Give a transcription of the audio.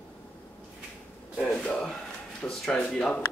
And let's try the other one.